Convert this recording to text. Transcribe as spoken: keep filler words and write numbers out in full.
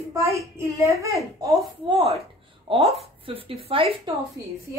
By eleven of what? Of fifty-five toffees.